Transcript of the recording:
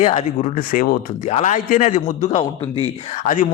అది గురుని సేవ అవుతుంది. అలా అయితేనే అది ముద్దుగా ఉంటుంది. అది.